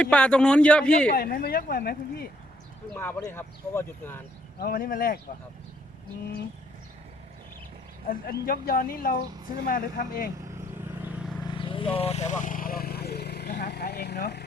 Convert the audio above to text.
ปลาตรงนู้นเยอะพี่ มายกไหวไหมมายกไหวไหมคุณพี่ เพิ่งมาวันนี้ครับ เพราะว่าหยุดงาน เอาวันนี้มาแลกป่ะ ครับ อันยกยอนี่เราซื้อมาหรือทำเอง ซื้อยอแต่ว่าขาเราหาเอง เราหาขายเองเนาะ